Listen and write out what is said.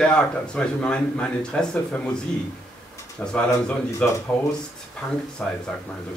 Zum Beispiel mein Interesse für Musik, das war dann so in dieser Post-Punk-Zeit, sagt man so.